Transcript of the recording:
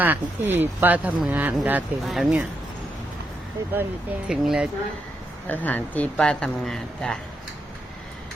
ถานที่ป้าทำงานจ้ะถึงแล้วเนี่ย ถึงแล้ว สถานที่ป้าทำงานจ้ะ